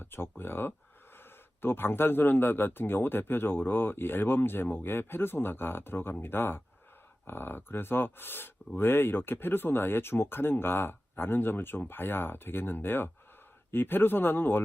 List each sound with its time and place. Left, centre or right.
0.0 s a man's voice: left